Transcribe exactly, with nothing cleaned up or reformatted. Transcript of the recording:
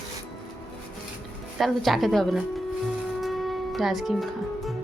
তাহলে তো চা খেতে হবে না, আইসক্রিম খা।